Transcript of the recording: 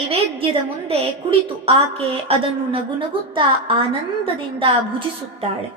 ನೈವೇದ್ಯದ ಮುಂದೆ ಕುಳಿತು ಆಕೆ ಅದನ್ನು ನಗುನಗುತ್ತಾ ಆನಂದದಿಂದ ಭುಜಿಸುತ್ತಾಳೆ.